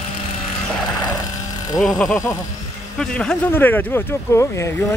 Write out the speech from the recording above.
오, 솔직히 지금 한 손으로 해가지고 조금, 예, 위험할.